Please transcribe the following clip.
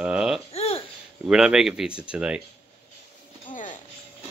We're not making pizza tonight.